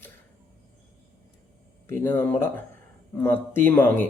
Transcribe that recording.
പിന്നെ നമ്മുടെ മത്തി മാങ്ങയും.